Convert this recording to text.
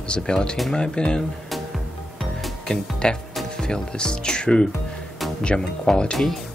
Usability, in my opinion. You can definitely feel this true German quality.